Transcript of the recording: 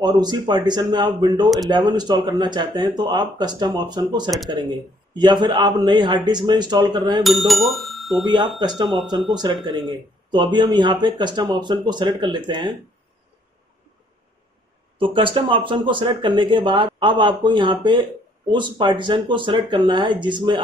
और उसी पार्टीशन में आप विंडो 11 इंस्टॉल करना चाहते हैं तो आप कस्टम ऑप्शन को सेलेक्ट करेंगे। या फिर आप नई हार्ड डिस्क में इंस्टॉल कर रहे हैं विंडो को तो भी आप कस्टम ऑप्शन को सेलेक्ट करेंगे। तो अभी हम यहाँ पे कस्टम ऑप्शन को सेलेक्ट कर लेते हैं। तो कस्टम ऑप्शन को सेलेक्ट करने के बाद अब आपको यहाँ पे उस पार्टीशन को सेलेक्ट करना है जिसमें